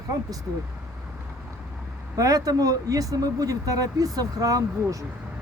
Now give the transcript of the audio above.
Храм пустой. Поэтому, если мы будем торопиться в храм Божий,